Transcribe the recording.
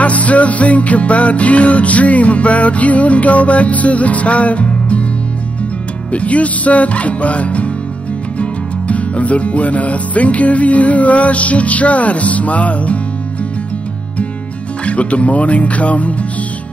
I still think about you, dream about you, and go back to the time that you said goodbye. And that when I think of you, I should try to smile. But the morning comes.